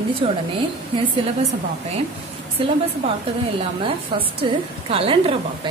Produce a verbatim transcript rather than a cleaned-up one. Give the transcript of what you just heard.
எந்திரிச்ச உடனே என் சிலபஸை பார்ப்பேன். சிலபஸை பார்க்கறதும் இல்லாமல் ஃபஸ்ட்டு கலண்டரை பார்ப்பேன்.